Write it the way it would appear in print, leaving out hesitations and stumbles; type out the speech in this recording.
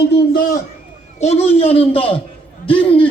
Olduğunda onun yanında dimdik.